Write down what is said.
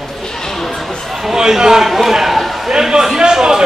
Sehr gut, sehr gut.